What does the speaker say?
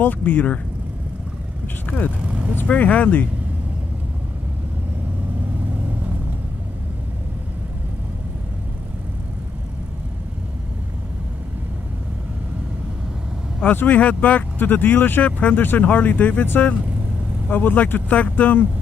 Voltmeter, which is good. It's very handy. As we head back to the dealership, Henderson Harley-Davidson, I would like to thank them